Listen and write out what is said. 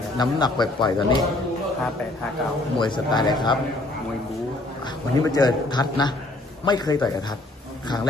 น้ำหนักปล่อยๆตอนนี้ 58 59 มวยสไตล์อะไรครับ มวยบู๊ อ่ะวันนี้มาเจอทัดนะ ไม่เคยต่อยกับทัดครั้งแรก